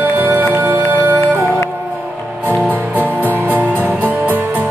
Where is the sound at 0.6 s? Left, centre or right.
Right.